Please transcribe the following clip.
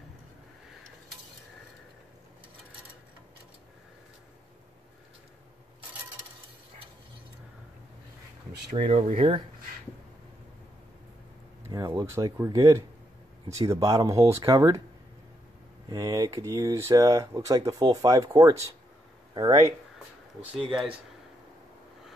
Come straight over here. Yeah, it looks like we're good. You can see the bottom hole's covered. And it could use, looks like the full 5 quarts. All right, we'll see you guys.